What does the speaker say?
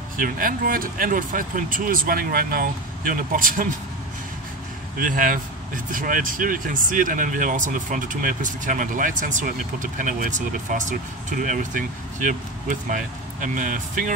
Here in Android, Android 5.2 is running right now. Here on the bottom, we have it right here, you can see it, and then we have also on the front the 2 megapixel camera and the light sensor. Let me put the pen away, it's a little bit faster to do everything here with my finger.